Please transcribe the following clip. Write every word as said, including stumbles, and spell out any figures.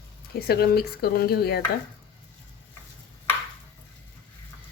हे सगळं मिक्स करून घेऊया आता.